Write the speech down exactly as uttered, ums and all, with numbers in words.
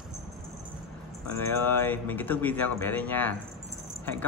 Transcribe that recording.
Mọi người ơi, mình kết thúc video của bé đây nha. Hẹn các